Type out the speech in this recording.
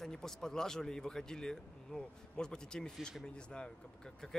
Они просто подлаживали и выходили, ну, может быть, и теми фишками, я не знаю, как.